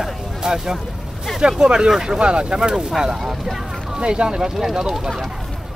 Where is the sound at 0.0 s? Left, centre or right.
Centre.